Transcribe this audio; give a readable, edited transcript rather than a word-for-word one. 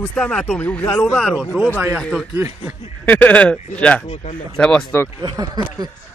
Úsztál már, Tomi, ugrálóváron? Próbáljátok ki! Csá. Szevasztok!